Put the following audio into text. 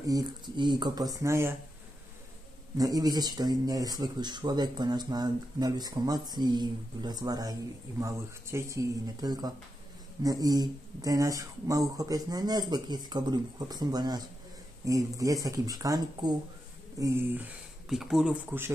I go poznaje. No i widzi, że to nie jest zwykły człowiek, ponieważ ma nadludzką moc i rozwala i małych dzieci, i nie tylko. No i ten nasz mały chłopiec, no niezbyt jest dobrym chłopcem, ponieważ jest w jakimś ganku i pitbullów kuszy.